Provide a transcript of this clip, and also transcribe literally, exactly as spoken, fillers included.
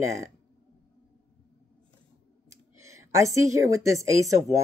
At. I see here with this Ace of Wands.